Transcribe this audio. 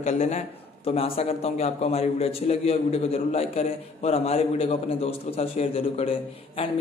कर लेना है। तो मैं आशा करता हूँ कि आपको हमारी वीडियो अच्छी लगी और वीडियो को जरूर लाइक करें और हमारे वीडियो को अपने दोस्तों के साथ शेयर जरूर करें। एंड।